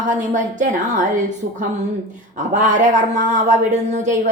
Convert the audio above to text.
നിമജ്ജനാൽ സുഖം. അപാരകർമാവ വിടുന്നു.